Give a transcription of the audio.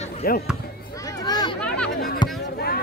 जाऊ।